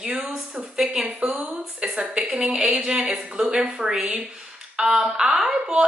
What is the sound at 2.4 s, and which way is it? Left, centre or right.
A woman's voice, right.